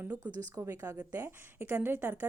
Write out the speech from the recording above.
ಕುದಿಸ್ಕೋಬೇಕಾಗುತ್ತೆ. ಯಾಕಂದರೆ ತರಕಾರಿ.